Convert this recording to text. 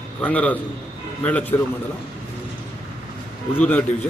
రంగరాజు, మేళ్లచెరువు మండలం, హుజూర్నగర్ డివిజన్.